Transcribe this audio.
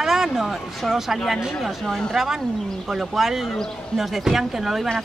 No, solo salían niños, no entraban, con lo cual nos decían que no lo iban a